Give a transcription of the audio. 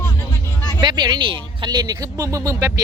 แป๊บเดียวนี่นี่ คันเล่นนี่คือบึ้มบึ้มบึ้มแป๊บเดียว